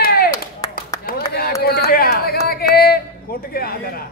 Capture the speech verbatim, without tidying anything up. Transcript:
कुट गया, कुट गया, लगा के कुट गया जरा।